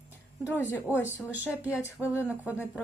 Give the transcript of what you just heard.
Друзі, ось лише 5 хвилинок вони.